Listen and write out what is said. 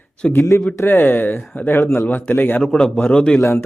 So Gilli ಬಿಟ್ಟರೆ ಅದೇ ಹೇಳಿದ್ನಲ್ವಾ, ತಲೆಗೆ ಯಾರು ಕೂಡ ಬರೋದು ಇಲ್ಲ ಅಂತ.